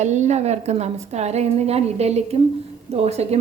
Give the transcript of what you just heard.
എല്ലാവർക്കും നമസ്കാരം. ഇന്ന് ഞാൻ ഇഡലിക്കും ദോശയ്ക്കും.